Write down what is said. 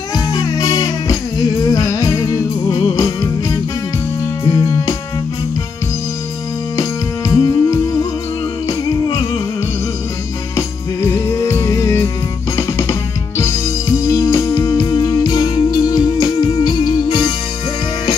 Yeah. Ooh, yeah. Ooh, yeah.